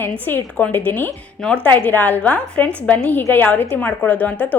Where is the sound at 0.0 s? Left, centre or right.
Centre.